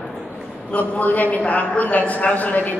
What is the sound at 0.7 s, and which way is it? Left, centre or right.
A man's voice, left.